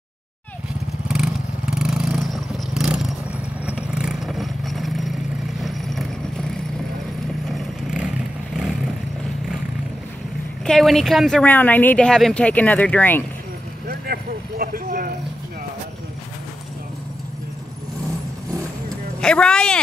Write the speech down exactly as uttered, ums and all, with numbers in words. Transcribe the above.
Okay, when he comes around, I need to have him take another drink. There never was a... No, that's a, Hey, Ryan!